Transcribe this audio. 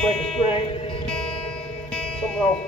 Break a string. Someone else.